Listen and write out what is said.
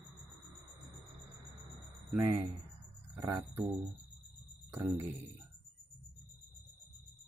Ne Ratu Krengge.